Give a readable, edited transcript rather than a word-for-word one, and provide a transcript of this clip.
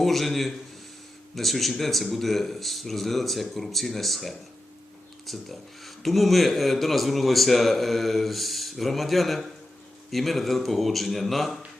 Погоджені на сьогоднішній день це буде розглядатися як корупційна схема. Це так. Тому до нас звернулися громадяни, і ми надали погодження на